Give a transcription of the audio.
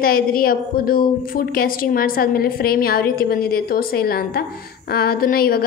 ಇದ್ರಿ ಅಪ್ಪುದು food casting ಮಾಡಿಸಾದ್ಮೇಲೆ frame ಯಾವ ರೀತಿ ಬಂದಿದೆ ತೋರಿಸೇ ಇಲ್ಲ ಅಂತ. ಅದನ್ನು ಇವಾಗ.